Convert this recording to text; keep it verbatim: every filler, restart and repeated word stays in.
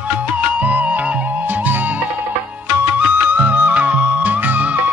(no speech)